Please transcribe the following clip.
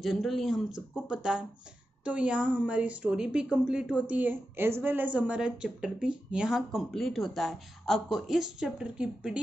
Generally हम सबको पता है। तो यहाँ हमारी स्टोरी भी कंप्लीट होती है, as well as हमारा चैप्टर भी यहाँ कंप्लीट होता है। आपको इस चैप्टर की PDF।